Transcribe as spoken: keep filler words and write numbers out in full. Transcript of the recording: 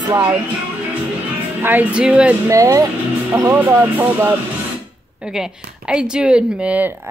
Loud. I do admit, hold up, hold up. Okay, I do admit.